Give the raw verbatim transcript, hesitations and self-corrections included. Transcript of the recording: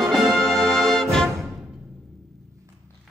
(no speech)